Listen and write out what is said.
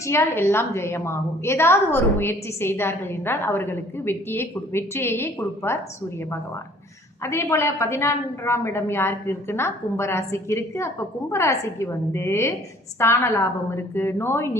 முயற்சியால் எல்லாம் ஜெயமாகும். ஏதாவது ஒரு முயற்சி செய்தார்கள் என்றால் அவர்களுக்கு வெற்றியையே கொடுப்பார் சூரிய பகவான். அதே போல 11ஆம் இடம் யாருக்கு இருக்குன்னா கும்பராசிக்கு இருக்கு. அப்ப கும்பராசிக்கு வந்து ஸ்தான லாபம் இருக்கு, நோய்.